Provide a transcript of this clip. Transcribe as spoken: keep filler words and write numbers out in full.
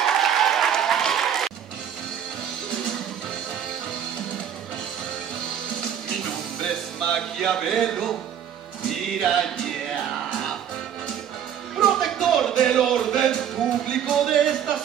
Mi nombre es Maquiavelo Piraña, protector del orden público de esta